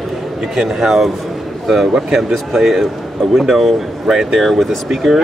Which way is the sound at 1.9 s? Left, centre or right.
Centre.